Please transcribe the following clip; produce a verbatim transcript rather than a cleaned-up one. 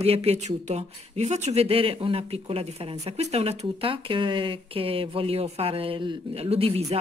Vi è piaciuto. Vi faccio vedere una piccola differenza. Questa è una tuta che, che voglio fare, l'ho divisa.